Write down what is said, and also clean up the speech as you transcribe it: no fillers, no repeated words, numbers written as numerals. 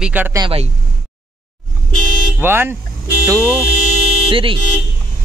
भी करते हैं भाई। 1 2 3।